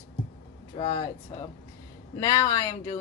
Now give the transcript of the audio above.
Dried. So now I am doing.